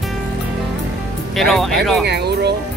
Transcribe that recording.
Euro, 70.000 euro.